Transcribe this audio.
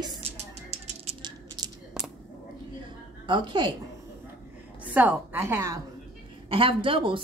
Okay, so I have doubles.